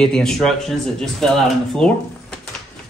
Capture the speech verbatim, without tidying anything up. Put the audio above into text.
Get the instructions that just fell out on the floor.